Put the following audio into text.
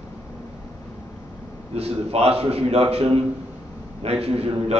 This is the phosphorus reduction, nitrogen reduction.